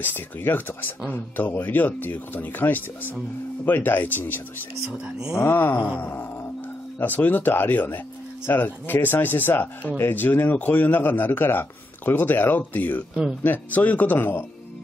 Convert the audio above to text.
スティック医学とかさ、統合医療っていうことに関してはさ、やっぱり第一人者として。そうだね。ああ、だからそういうのってあるよね。だから計算してさ、10年後こういう中になるからこういうことやろうっていう、ね、そういうことも。